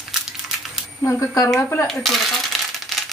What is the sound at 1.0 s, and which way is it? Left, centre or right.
Speech, left.